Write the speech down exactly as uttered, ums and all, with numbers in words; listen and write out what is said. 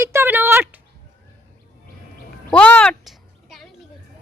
লিখতে হবে না, ওঠ ওঠ।